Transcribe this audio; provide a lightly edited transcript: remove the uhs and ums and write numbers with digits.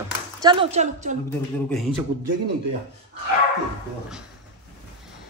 चलो चलो चलो, रुक जा रुक जा रुक, यहीं से कूद जाएगी नहीं तो यार।